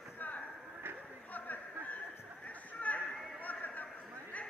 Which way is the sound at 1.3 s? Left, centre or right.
Left.